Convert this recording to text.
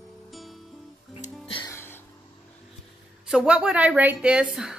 So what would I rate this?